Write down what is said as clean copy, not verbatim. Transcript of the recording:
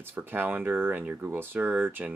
It's for calendar and your Google search and